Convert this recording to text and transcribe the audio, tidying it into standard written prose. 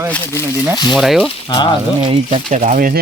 આવે છે ધીમે ધીમે. મોર આવ્યો? હા, એ ચક ચક આવે છે.